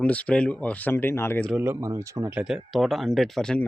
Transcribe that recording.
2 స్ప్రేలు వర్షంటి 4-5 రోజుల్లో మనం ఇచ్చుకున్నట్లయితే తోట 100%